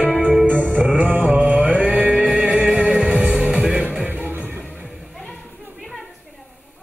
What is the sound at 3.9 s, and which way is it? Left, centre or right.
Music, right.